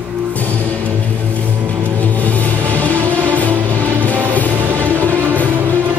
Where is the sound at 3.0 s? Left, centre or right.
Left.